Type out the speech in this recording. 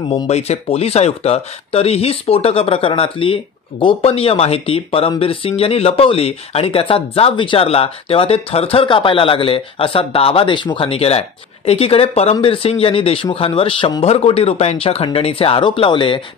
मुंबईचे पोलीस आयुक्त, तरीही स्फोटक प्रकरणातली गोपनीय माहिती परमबीर सिंग यांनी लपवली आणि त्याचा जाब विचारला तेव्हा ते थरथर कापायला लागले, असा दावा देशमुखांनी केलाय. एकीकडे परमबीर सिंग यांनी देशमुखांवर 100 कोटी रुपयांच्या खंडणीचे आरोप लावले.